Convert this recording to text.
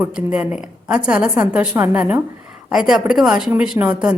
కుట్టింది అని. చాలా సంతోషం అన్నాను. అయితే అప్పటికే వాషింగ్ మిషన్ అవుతుంది.